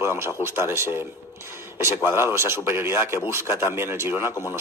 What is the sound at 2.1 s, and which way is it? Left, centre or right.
Speech, right.